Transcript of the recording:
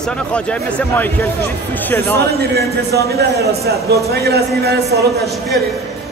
احسان خواجه‌ای مثل مایکل فیلیپس تو شنا. دوستان نیروی انتظامی و حراست لطفا یه لحظه این ور سالن تشریف بیارید.